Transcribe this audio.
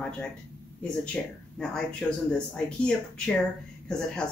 Project is a chair. Now I've chosen this IKEA chair because it has